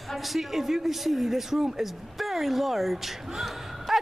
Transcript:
See, if you can see, this room is very large.